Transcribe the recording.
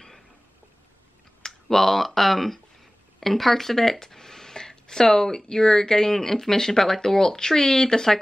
Well, in parts of it. So you're getting information about like the world tree, the